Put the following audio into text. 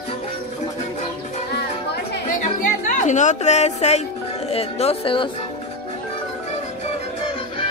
Si no, 3, 6, 12, 2.